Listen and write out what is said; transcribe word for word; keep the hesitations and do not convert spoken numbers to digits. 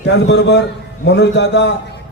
त्याचबरोबर मनोज दादा.